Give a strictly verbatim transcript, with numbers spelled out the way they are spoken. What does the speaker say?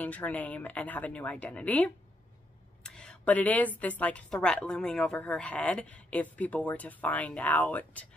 Her name and have a new identity. But it is this like threat looming over her head if people were to find out.